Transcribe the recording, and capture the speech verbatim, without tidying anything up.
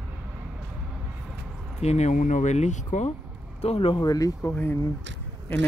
Tiene un obelisco. Todos los obeliscos en, en